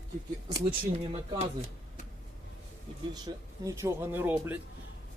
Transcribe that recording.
Тільки злочинні накази і більше нічого не роблять.